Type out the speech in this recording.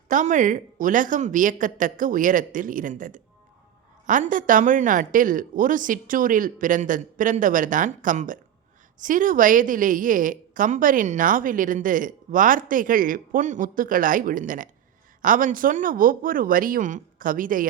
தமிழ் உலகம் வியக்கத்தக்க உயரத்தில் இருந்தது. அந்த தமிழ்நாட்டில் ஒரு சிற்றூரில் பிறந்தவர்தான் கம்பர். சிறு வயதிலேயே கம்பரின் நாவிலிருந்து வார்த்தைகள் பொன் முத்துக்களாய் விழுந்தன. அவன் சொன்ன ஒவ்வொரு வரியும் கவிதை.